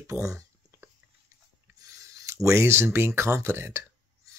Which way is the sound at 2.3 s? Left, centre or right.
Right.